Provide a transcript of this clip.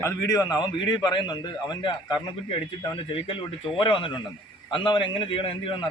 അത് വീഡിയോ വന്നു. അവൻ വീഡിയോ പറയുന്നുണ്ട് അവന്റെ കർണക്കുറ്റി അടിച്ചിട്ട് അവന്റെ ചെവിക്കല്ല് വിട്ട് ചോര വന്നിട്ടുണ്ടെന്ന്. അന്ന് അവൻ എങ്ങനെ ചെയ്യണം എന്ത് ചെയ്യണം.